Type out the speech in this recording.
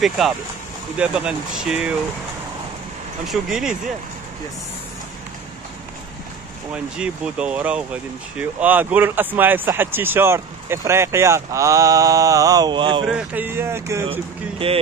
Impeccable. ودابا غنمشيو كيليز ياك؟ Yes. وغنجيبو دوره وغادي نمشيو. قولوا الاصمعي بصح التيشيرت افريقيا. واو. افريقيا كتبكي.